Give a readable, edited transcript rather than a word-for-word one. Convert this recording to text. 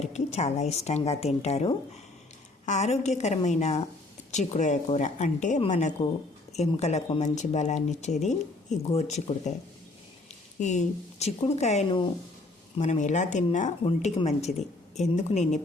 చాలా ఇష్టంగా తింటారు. ఆరోగ్యకరమైన చిక్కుడుకాయ కూర అంటే మనకు ఎముకలకు మంచి బలాన్ని ఇచ్చేది ఈ గోరుచిక్కుడుకాయ. ఈ చిక్కుడుకాయను మనం ఎలా తిన్నా ఒంటికి మంచిది. ఎందుకు నేను